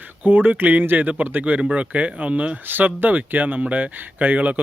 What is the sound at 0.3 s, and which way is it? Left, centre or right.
A man's voice, right.